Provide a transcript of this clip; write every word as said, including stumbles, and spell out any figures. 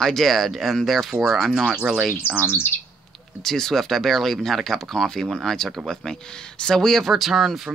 I did, and therefore I'm not really um, too swift. I barely even had a cup of coffee when I took it with me. So we have returned from.